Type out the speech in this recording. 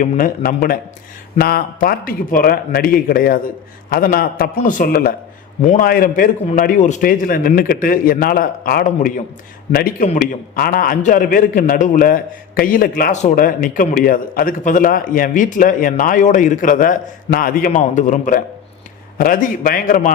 முடியும்னு நம்பினேன். நான் பார்ட்டிக்கு போகிற நடிகை கிடையாது. அதை நான் தப்புன்னு சொல்லலை. 3000 பேருக்கு முன்னாடி ஒரு ஸ்டேஜில் நின்றுக்கிட்டு என்னால் ஆட முடியும், நடிக்க முடியும். ஆனால் 5-6 பேருக்கு நடுவில் கையில் கிளாஸோட நிற்க முடியாது. அதுக்கு பதிலாக என் வீட்டில் என் நாயோடு இருக்கிறத நான் அதிகமாக வந்து விரும்புகிறேன். ரதி பயங்கரமான.